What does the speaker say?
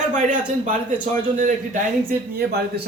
বাইরে আছেন, বাড়িতে 6 জনের একটি ডাইনিং সেট নিয়ে বাড়িতে।